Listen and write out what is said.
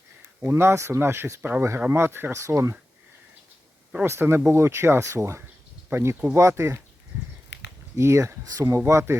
У нас, у нашій справи громад Херсон, просто не було часу панікувати і сумувати.